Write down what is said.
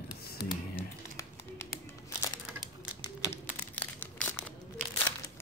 Let's see here.